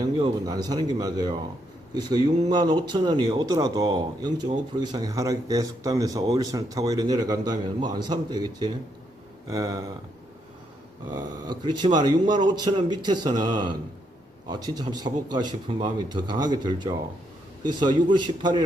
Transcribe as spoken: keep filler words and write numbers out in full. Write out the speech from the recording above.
영업은 안 사는 게 맞아요. 그래서 육만 오천 원이 오더라도 영 점 오 퍼센트 이상의 하락이 계속되면서 오일선을 타고 이래 내려간다면 뭐 안 사면 되겠지. 에, 어, 그렇지만 육만 오천 원 밑에서는 아, 진짜 한번 사볼까 싶은 마음이 더 강하게 들죠. 그래서 유월 십팔 일.